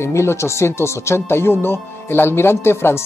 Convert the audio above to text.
En 1881, el almirante francés